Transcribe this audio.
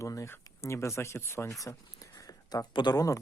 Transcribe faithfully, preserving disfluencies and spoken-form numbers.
Них, ніби захід сонця. Так, подарунок.